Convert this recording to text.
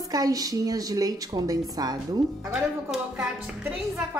Caixinhas de leite condensado. Agora eu vou colocar de 3 a